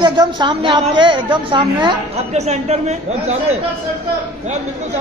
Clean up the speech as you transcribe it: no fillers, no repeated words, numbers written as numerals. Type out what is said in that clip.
एकदम सामने आपके, एकदम सामने। आपके सेंटर में। मैम सामने, मैम बिल्कुल।